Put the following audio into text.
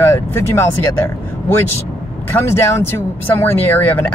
50 miles to get there, which comes down to somewhere in the area of an